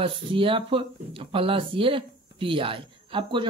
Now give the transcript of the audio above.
CF plus ये PI। आपको जो।